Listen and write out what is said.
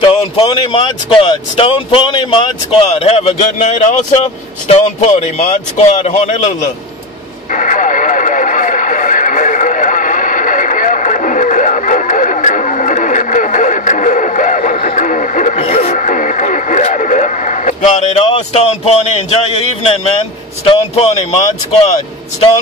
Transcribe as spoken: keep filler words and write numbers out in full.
Stone Pony Mod Squad. Stone Pony Mod Squad. Have a good night also. Stone Pony Mod Squad, Honolulu. Got it all, Stone Pony. Enjoy your evening, man. Stone Pony Mod Squad. Stone.